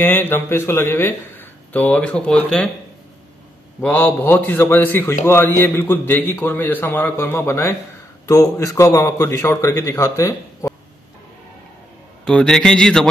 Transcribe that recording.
हैं दम पे इसको लगे हुए। तो अब इसको खोलते हैं। वाह, बहुत ही ज़बरदस्त खुशबू आ रही है, बिल्कुल देगी कौरमे जैसा हमारा कौरमा बना है। तो इसको अब हम आपको डिश आउट करके दिखाते हैं। तो देखें जी,